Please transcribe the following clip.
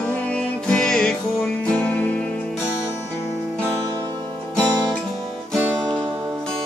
ที่คุณ